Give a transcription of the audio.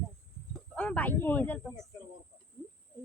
আমার বাইরে।